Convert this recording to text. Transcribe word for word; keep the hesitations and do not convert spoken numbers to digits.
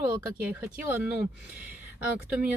Как я и хотела, но кто меня